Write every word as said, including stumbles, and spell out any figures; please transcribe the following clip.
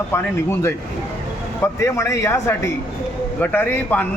पाणी निघून जाईल. पण ते म्हणे यासाठी गटारी बांध.